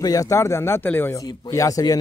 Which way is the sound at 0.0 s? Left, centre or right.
Left.